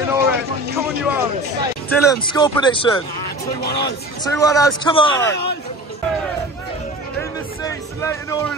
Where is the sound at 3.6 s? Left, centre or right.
Left.